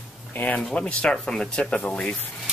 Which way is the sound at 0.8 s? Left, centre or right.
Left.